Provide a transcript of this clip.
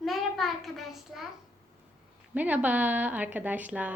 Merhaba arkadaşlar. Merhaba arkadaşlar.